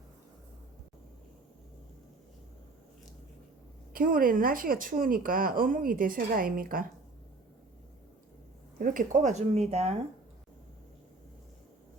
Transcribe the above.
겨울에는 날씨가 추우니까 어묵이 대세다 아닙니까? 이렇게 꼽아줍니다.